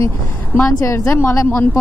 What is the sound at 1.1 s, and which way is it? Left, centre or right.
Speech, left.